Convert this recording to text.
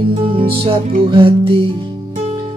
Sapu hati.